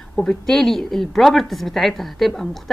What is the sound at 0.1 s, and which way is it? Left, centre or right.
A woman's voice, centre.